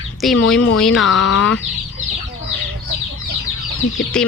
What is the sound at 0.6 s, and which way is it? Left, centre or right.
Bird, left.